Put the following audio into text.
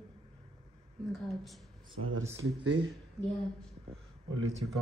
On the couch. So I gotta sleep there? Yeah. Or let you come.